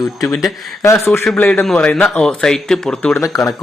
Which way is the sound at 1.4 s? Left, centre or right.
Left.